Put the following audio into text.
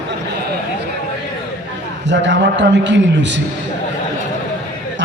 যাক, আমারটা আমি কিনে লইছি।